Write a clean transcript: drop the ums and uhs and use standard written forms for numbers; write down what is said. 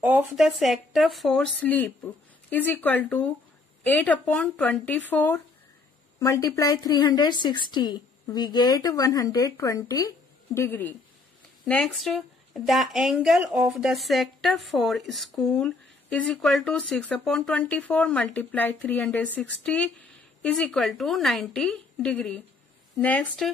Of the sector for sleep is equal to 8 upon 24 multiply 360, we get 120 degree. Next, the angle of the sector for school is equal to 6 upon 24 multiply 360 is equal to 90 degree. Next,